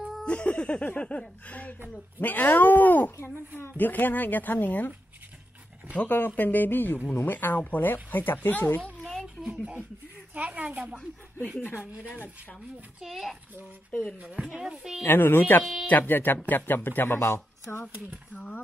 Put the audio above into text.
ไส้จะหลุด ไม่เอา แขนมันหัก เดี๋ยวแค่นั้นอย่าทำอย่างนั้นเขาก็เป็น baby อยู่หนูไม่เอาพอแล้ว ให้จับเฉย แค่นอนจะบอก เล่นนานไม่ได้หรอกช้ำหมดดูตื่นหมดแล้วเนี่ย ๆอ่ะหนูจับจับอย่าจับจับจับจับเบา Softly soft.